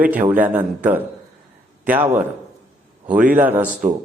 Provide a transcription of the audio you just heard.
ठेवल्यानंतर त्यावर होळीला रचतो.